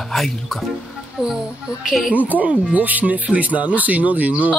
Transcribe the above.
How you look am? Oh, okay. You come watch Netflix now. No say you no dey know.